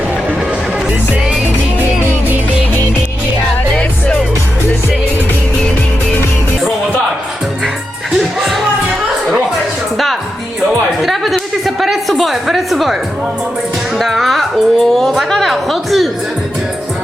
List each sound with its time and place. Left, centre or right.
1.8 s music: right
3.8 s music: centre
8.2 s music: centre
11.0 s a woman's voice: centre